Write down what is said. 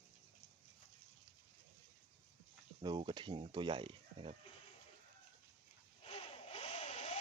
ดูกระทิงตัวใหญ่นะครับ